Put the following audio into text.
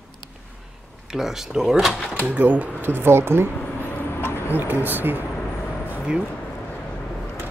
Glass door. You can go to the balcony and you can see view.